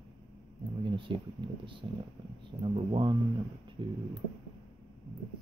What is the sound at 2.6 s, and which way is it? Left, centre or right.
Speech, centre.